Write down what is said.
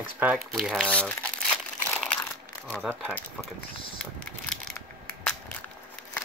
Next pack we have... Oh, that pack fucking sucked.